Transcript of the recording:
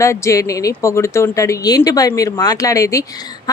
జేడీని పొగుడుతూ ఉంటాడు. ఏంటి బాయ్ మీరు మాట్లాడేది?